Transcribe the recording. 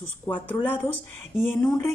Sus cuatro lados y en un